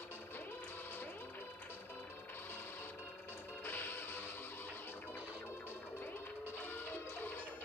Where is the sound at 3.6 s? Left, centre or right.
Left.